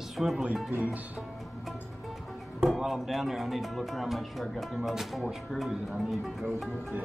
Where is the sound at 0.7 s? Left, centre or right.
Right.